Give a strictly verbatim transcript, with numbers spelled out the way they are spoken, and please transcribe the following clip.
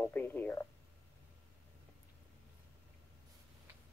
Will be here.